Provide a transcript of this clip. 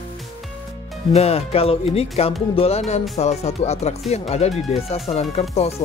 Nah, kalau ini Kampung Dolanan, salah satu atraksi yang ada di Desa Sanankerto.